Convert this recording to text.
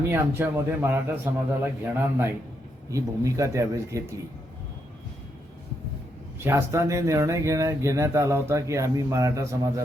आम्ही आमच्यामध्ये मराठा समाजाला घेणार नाही ही भूमिका त्यावेळेस घेतली. शासनाने निर्णय घेण्यात आला होता की आम्ही मराठा समाजाला.